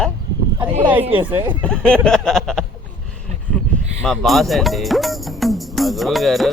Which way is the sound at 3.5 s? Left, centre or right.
Centre.